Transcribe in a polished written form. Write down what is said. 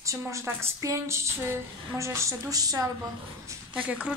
Czy może tak z 5, czy może jeszcze dłuższe, albo takie krótsze.